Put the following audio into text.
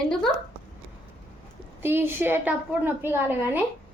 ఎందుకు? తీసేటప్పుడు నొప్పి కాలే కానీ.